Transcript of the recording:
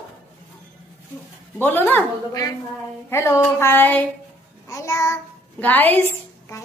बोलो ना। Hello, hi. Hello. Guys.